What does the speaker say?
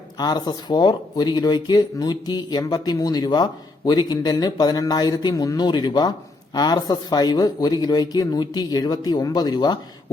RSS 4 ഒരു കിലോയ്ക്ക് 183 രൂപ, ഒരു ക്വിന്റലിന് 18,300 രൂപ. RSS 5 ഒരു കിലോയ്ക്ക് 179 രൂപ.